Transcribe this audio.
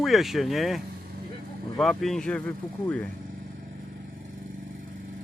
Się, nie? Wapień się wypukuje.